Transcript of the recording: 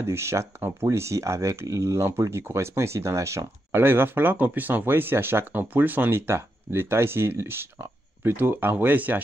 De chaque ampoule ici avec l'ampoule qui correspond ici dans la chambre. Alors, il va falloir qu'on puisse envoyer ici à chaque ampoule son état. L'état ici, plutôt envoyer ici à